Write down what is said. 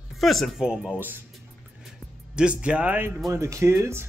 First and foremost, this guy, one of the kids,